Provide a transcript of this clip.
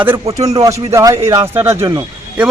তাদের প্রচণ্ড অসুবিধা হয় এই রাস্তাটার জন্য। এবং